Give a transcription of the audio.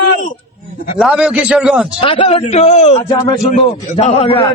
Love you Kishoreganj. আচ্ছা, আমরা শুনবো।